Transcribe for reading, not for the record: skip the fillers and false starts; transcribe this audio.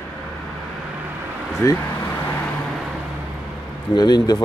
Si nga niñ.